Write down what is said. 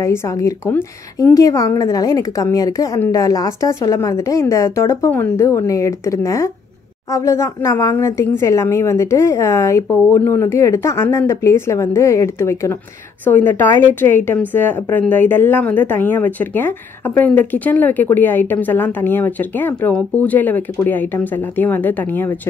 Price ஆகியிருக்கும். இங்கே வாங்கினதுனால எனக்கு கம்மியாக இருக்குது. அண்ட் லாஸ்ட்டாக சொல்ல மறந்துட்டேன், இந்த தொடப்பம் வந்து ஒன்று எடுத்திருந்தேன். அவ்வளோதான் நான் வாங்கின திங்ஸ் எல்லாமே வந்துட்டு இப்போ ஒன்று ஒன்றுத்தையும் எடுத்து அந்தந்த பிளேஸில் வந்து எடுத்து வைக்கணும். ஸோ இந்த டாய்லெட்ரி ஐட்டம்ஸு, அப்புறம் இந்த இதெல்லாம் வந்து தனியாக வச்சுருக்கேன். அப்புறம் இந்த கிச்சனில் வைக்கக்கூடிய ஐட்டம்ஸ் எல்லாம் தனியாக வச்சுருக்கேன். அப்புறம் பூஜையில் வைக்கக்கூடிய ஐட்டம்ஸ் எல்லாத்தையும் வந்து தனியாக வச்சுருக்கேன்.